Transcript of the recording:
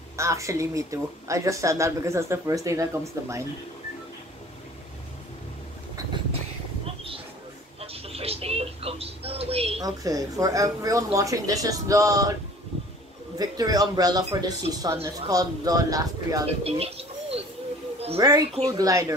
Actually, me too. I just said that because that's the first thing that comes to mind. That's the first thing that comes. No way. Okay, for everyone watching, this is the victory umbrella for this season. It's called the Last Reality. It's cool. Very cool glider.